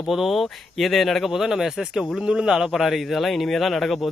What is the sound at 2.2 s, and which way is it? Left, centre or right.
Speech, centre.